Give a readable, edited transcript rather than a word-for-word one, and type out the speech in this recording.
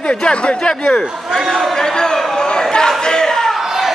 Je, jab je, jab je.